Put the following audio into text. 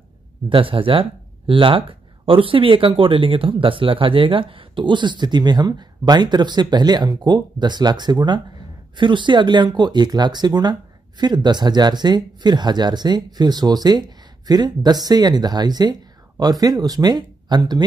10,000, लाख और उससे भी एक अंक और ले लेंगे तो हम 10 लाख आ जाएगा। तो उस स्थिति में हम बाईं तरफ से पहले अंक को 10 लाख से गुणा, फिर उससे अगले अंक को 1 लाख से गुणा, फिर 10,000 से, फिर 1000 से, फिर 100 से, फिर 10 से यानी दहाई से, और फिर उसमें अंत में।